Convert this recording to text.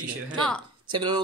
No. Se ve lo